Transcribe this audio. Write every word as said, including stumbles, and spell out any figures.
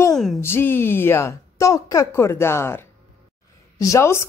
Bom dia! Toca acordar! Já os